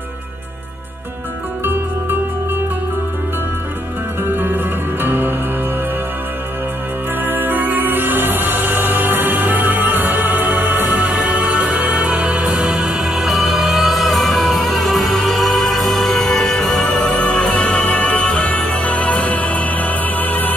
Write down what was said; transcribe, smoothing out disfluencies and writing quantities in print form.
(no speech)